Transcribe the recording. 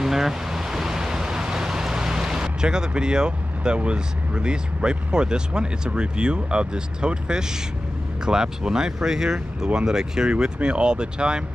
In there. Check out the video that was released right before this one. It's a review of this Toadfish collapsible knife right here, the one that I carry with me all the time.